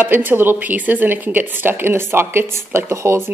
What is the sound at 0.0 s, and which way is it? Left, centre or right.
A woman's voice, right.